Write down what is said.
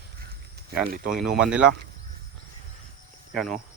Yan, dito ang inuman nila. Yan oh.